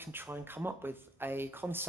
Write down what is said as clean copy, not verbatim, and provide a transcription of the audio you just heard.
Can try and come up with a concept.